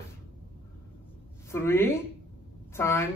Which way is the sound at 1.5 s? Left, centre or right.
Centre.